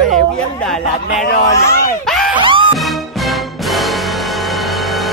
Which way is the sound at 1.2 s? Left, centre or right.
Left.